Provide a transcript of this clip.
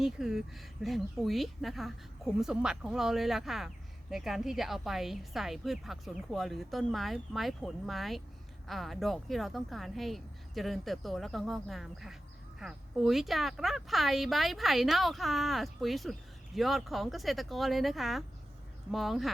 นี่คือแหล่งปุ๋ยนะคะ ขุมสมบัติของเราเลยล่ะค่ะ ในการที่จะเอาไปใส่พืชผักสวนครัวหรือต้นไม้ไม้ผลไม้ ดอกที่เราต้องการให้เจริญเติบโตแล้วก็งอกงามค่ะค่ะ ปุ๋ยจากรากไผ่ใบไผ่เน่าค่ะ ปุ๋ยสุดยอดของเกษตรกรเลยนะคะ มองหา